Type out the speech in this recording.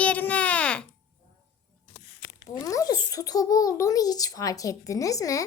Yerine. Bunları su topu olduğunu hiç fark ettiniz mi?